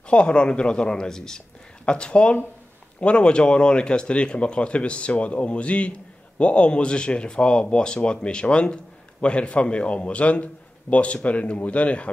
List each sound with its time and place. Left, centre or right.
0.1 s speech: left